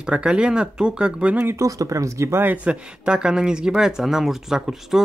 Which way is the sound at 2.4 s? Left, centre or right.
Right.